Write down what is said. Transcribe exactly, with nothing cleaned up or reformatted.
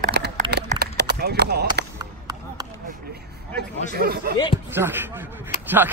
How's your heart? Jack. Jack.